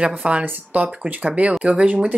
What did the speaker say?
Já pra falar nesse tópico de cabelo, que eu vejo muitas